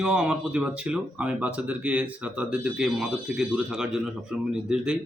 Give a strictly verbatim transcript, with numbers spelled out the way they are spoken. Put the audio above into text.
আমার প্রতিবাদ ছিল। আমি বাচ্চাদেরকে, ছাত্রদেরকে মাদক থেকে দূরে থাকার জন্য সবসময় নির্দেশ দিই।